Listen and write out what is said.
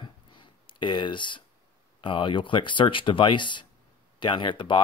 Is you'll click search device down here at the bottom.